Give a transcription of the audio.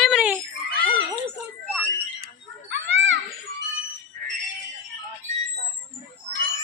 Mani.